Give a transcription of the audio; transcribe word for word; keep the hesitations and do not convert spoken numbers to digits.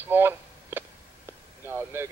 Morning? No, negative.